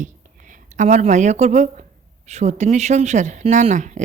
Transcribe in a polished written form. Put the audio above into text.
আমার মাইয়া করব সতীনের সংসার? না না।